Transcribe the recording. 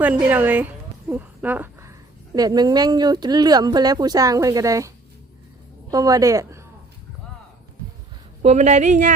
พิ่นพี่น้องเอ้ยอู้เนาะ แดดแม่งๆอยู่จนเหลื่อมเพิ่นแล้วผู้สร้างเพิ่นก็ได้ เพราะว่าแดด หัวบันไดนี่ยาก